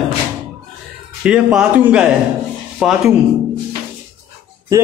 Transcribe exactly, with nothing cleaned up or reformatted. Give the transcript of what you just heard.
ये बाथरूम का है, बाथरूम। ये।